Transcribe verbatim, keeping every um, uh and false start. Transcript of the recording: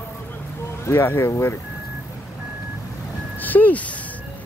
We out here with it. Sheesh.